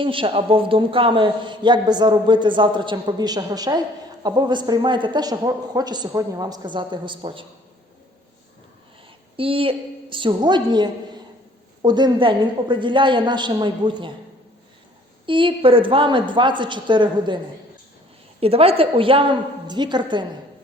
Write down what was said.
Інше, або в думками, як би заробити завтра чим побільше грошей, або ви сприймаєте те, що хоче сьогодні вам сказати Господь. І сьогодні один день він оприділяє наше майбутнє. І перед вами 24 години. І давайте уявимо дві картини.